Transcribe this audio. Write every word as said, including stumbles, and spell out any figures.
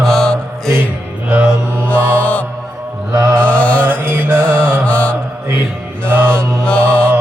ইল্লাল্লাহ, লা ইলাহা ইল্লাল্লাহ।